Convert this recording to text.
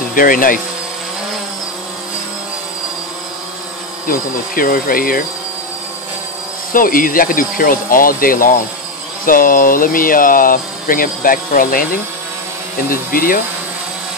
Is very nice. Doing some little pirouettes right here. So easy. I could do pirouettes all day long. So let me bring it back for a landing in this video.